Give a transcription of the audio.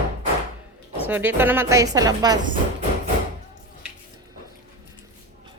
So, dito naman tayo sa labas.